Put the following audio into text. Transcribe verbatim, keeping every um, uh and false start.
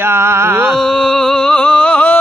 ओ।